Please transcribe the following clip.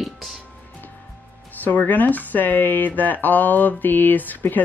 So we're gonna say that all of these, because